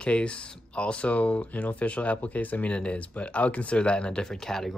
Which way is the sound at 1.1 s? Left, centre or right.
Left.